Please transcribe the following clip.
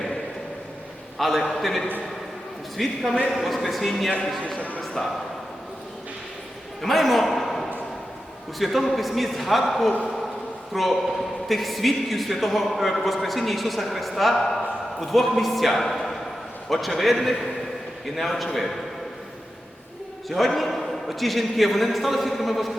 Але тими свідками Воскресіння Ісуса Христа. Ми маємо у Святому Письмі згадку про тих свідків святого Воскресіння Ісуса Христа у двох місцях – очевидних і неочевидних. Сьогодні оті жінки, вони не стали свідками Воскресіння.